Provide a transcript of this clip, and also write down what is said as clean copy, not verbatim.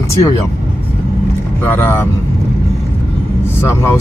Interior. But somehow,